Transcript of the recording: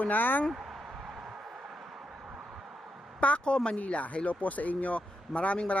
Ng Paco, Manila. Hello po sa inyo. Maraming maraming